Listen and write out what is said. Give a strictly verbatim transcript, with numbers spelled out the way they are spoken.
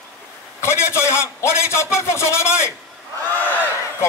佢哋嘅罪行，我哋就不服從，係咪？